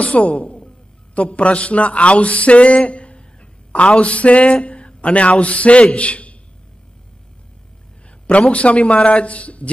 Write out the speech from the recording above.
કરશો તો પ્રશ્ન આવશે, આવશે અને આવશે જ. પ્રમુખ સ્વામી મહારાજ.